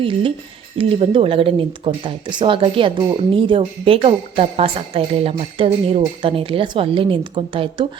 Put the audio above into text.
ಇಲ್ಲಿ ಬಂದು ಒಳಗಡೆ ನಿಂತ್ಕೊತಾ ಇತ್ತು. ಸೊ ಹಾಗಾಗಿ ಅದು ನೀರು ಬೇಗ ಹೋಗ್ತಾ ಪಾಸ್ ಆಗ್ತಾ ಇರಲಿಲ್ಲ, ಮತ್ತೆ ಅದು ನೀರು ಹೋಗ್ತಾನೆ ಇರಲಿಲ್ಲ. ಸೊ ಅಲ್ಲೇ ನಿಂತ್ಕೊತಾ ಇತ್ತು.